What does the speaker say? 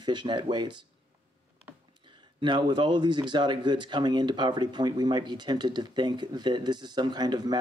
Fishnet weights. Now, with all of these exotic goods coming into Poverty Point, we might be tempted to think that this is some kind of